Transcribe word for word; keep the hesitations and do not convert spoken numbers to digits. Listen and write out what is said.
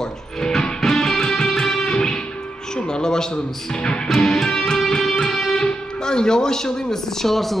Şunlarla başladınız. Ben yavaş çalayım da siz çalarsınız.